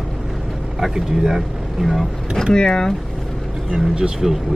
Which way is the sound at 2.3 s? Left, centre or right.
Centre.